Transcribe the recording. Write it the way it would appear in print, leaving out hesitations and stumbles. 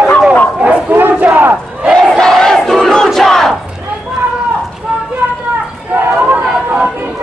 ¡Escucha! ¡Esta es tu lucha!